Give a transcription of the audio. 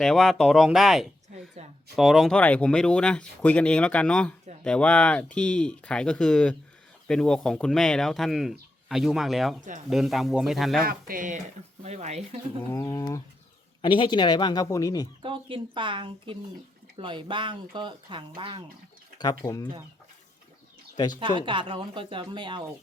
แต่ว่าต่อรองได้ ใช่จ้ะ ต่อรองเท่าไหร่ผมไม่รู้นะ คุยกันเองแล้วกันเนาะ จ้ะ แต่ว่าที่ขายก็คือเป็นวัวของคุณแม่แล้วท่านอายุมากแล้ว จ้ะ เดินตามวัวไม่ทันแล้ว ภาพแกไม่ไหว อ๋ออันนี้ให้กินอะไรบ้างครับพวกนี้นี่ ก็กินฟางกินปล่อยบ้างก็ขังบ้าง ครับผม จ้ะ แต่ช่วง ถ้าอากาศร้อนก็จะไม่เอาออก